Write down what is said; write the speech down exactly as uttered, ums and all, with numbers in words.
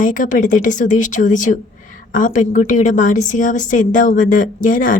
ചായക്കപ്പെടുത്തിട്ട് സുധീഷ് ചോദിച്ചു. ആ പെൺകുട്ടിയുടെ മാനസികാവസ്ഥ എന്താവുമെന്ന് ഞാൻ.